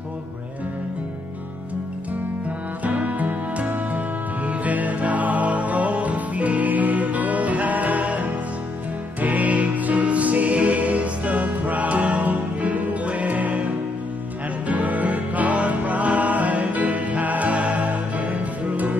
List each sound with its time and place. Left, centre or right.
2.8 s music: right